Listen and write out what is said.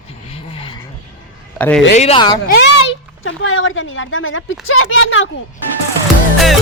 అరే. ఏయ్రా. ఏయ్, చంపాల కొడతాను, నీకు అర్థమైందా? పిచ్చి అయిపోయాను నాకు.